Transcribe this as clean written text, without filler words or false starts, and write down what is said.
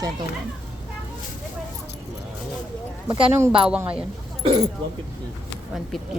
Gentleman. Magkano ang bawang ngayon? 150. 150.